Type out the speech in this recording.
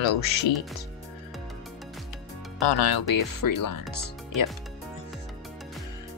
Little sheet. Oh no, it'll be 3 lines. Yep.